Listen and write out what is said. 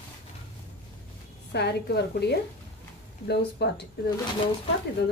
சாரிக்கு வரக்கூடிய blouse part. இது வந்து ப்ளவுஸ் பார்ட், இது வந்து.